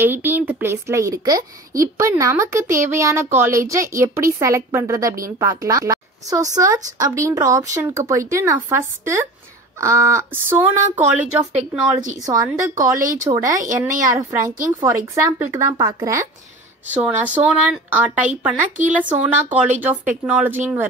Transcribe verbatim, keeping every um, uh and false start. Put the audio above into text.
Eighteenth பிளேஸில் இருக்குது. இப்போ நமக்கு தேவையான காலேஜை எப்படி செலக்ட் பண்ணுறது அப்படின்னு பார்க்கலாம். ஸோ சர்ச் அப்படின்ற ஆப்ஷனுக்கு போயிட்டு நான் first Sona college of technology, so அந்த காலேஜோட NIRF ranking for எக்ஸாம்பிளுக்கு தான் பார்க்குறேன். ஸோ நான் சோனான் டைப் பண்ணால் கீழே சோனா காலேஜ் ஆஃப் டெக்னாலஜின்னு.